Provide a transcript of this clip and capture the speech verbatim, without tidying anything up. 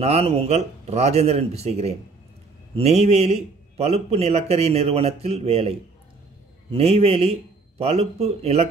நான் உங்கள் ராஜேந்திரன் பேசுகிறேன். நெய்வேலி பழுப்பு நிலக்கரி நிறுவனத்தில் வேலை. நெய்வேலி பழுப்பு நில.